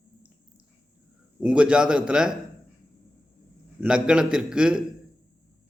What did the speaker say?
உங்கள் ஜாதகத்தில் லக்கணத்திற்கு